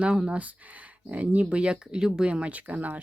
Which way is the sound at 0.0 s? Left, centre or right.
Centre.